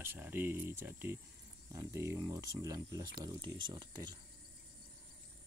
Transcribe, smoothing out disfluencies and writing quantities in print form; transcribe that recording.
Hari, jadi nanti umur 19 baru disortir.